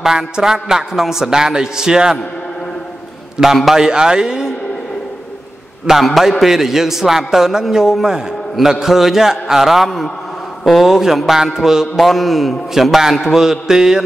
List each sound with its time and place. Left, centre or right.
0.0 s a man's voice: centre
3.4 s a man's voice: centre
5.9 s a man's voice: centre
9.8 s a man's voice: centre